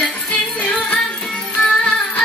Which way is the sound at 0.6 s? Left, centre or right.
Centre.